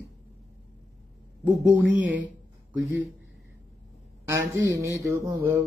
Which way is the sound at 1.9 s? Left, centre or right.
Centre.